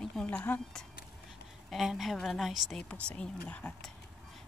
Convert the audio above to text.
Inyong lahat. And have a nice day po sa inyong lahat.